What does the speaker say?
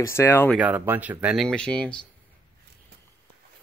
Sale, we got a bunch of vending machines.